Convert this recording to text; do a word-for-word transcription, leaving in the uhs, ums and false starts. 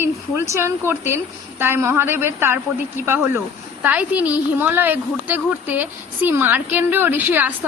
ফুল চয়ন করতেন, তাই মহাদেবের তার প্রতি কৃপা হলো। তাই তিনি হিমালয়ে ঘুরতে ঘুরতে শ্রী মার্কেন্ডেয় ঋষির আশ্রম।